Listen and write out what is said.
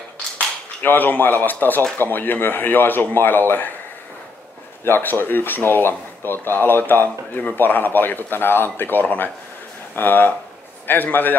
Joensuun Maila vastaa Sotkamon Jymy Joensuun Mailalle jakso 1-0. Aloitetaan Jymyn parhaana palkittu tänään Antti Korhonen. Ensimmäisen